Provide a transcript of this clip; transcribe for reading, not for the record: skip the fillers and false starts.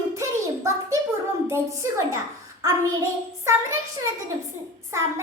ഉദ്ധരിയും ഭക്തിപൂർവം ധരിച്ചുകൊണ്ട് അമ്മയുടെ സംരക്ഷണത്തിനും.